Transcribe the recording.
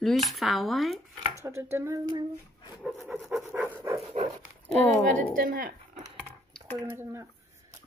Lyse farver, ikke? Jeg tror, det er den her, den her. Eller var det den her? Prøv det med den her.